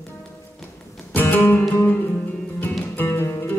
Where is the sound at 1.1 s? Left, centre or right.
Left.